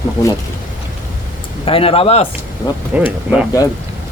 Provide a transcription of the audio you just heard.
Makunat. Tayo na rabas. Uy, na. Bird.